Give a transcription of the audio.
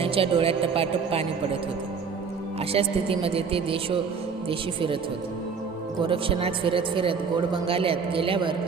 त्यांच्या डोळ्यात टपाटप पाणी पडत होतं. अशा स्थितीमध्ये ते देशोदेशी फिरत होते. गोरक्षनाथ फिरत फिरत गोडबंगाल्यात गेल्यावर.